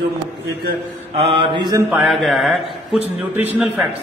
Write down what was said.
जो एक रीजन पाया गया है, कुछ न्यूट्रिशनल फैक्ट्स।